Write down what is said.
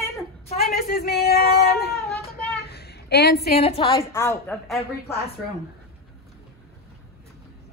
Hi, Mrs. Mann. Welcome back. And sanitize out of every classroom.